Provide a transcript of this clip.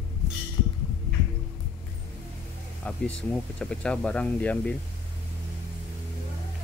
Habis semua pecah-pecah, barang diambil.